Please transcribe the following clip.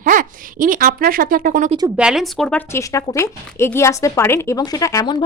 হ্যাঁ, ইনি আপনার সাথে একটা কোনো কিছু ব্যালেন্স করবার চেষ্টা করে এগিয়ে আসতে পারেন এবং সেটা এমনভাবে।